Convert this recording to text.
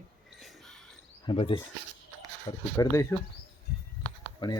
અને બધું સરખું કરી દઈશું. પણ.